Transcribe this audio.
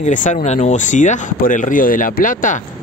Ingresar una nubosidad por el Río de la Plata.